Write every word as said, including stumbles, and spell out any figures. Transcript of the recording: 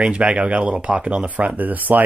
Range bag, I've got a little pocket on the front that just slides.